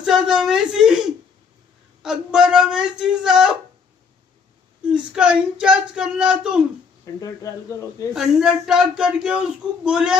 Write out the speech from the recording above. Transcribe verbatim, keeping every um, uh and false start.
असद ओवैसी, अकबर ओवैसी साहब, इसका इंचार्ज करना तुम। अंडर ट्रायल करो case. Under trial करके उसको गोलियां।